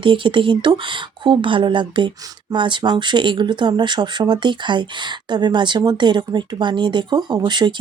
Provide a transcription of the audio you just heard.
দিয়ে খেতে কিন্তু খুব ভালো লাগবে। মাছ মাংস এগুলো তো আমরা সবসময়তেই খাই, তবে মাঝে মধ্যে এরকম একটু বানিয়ে দেখো, অবশ্যই।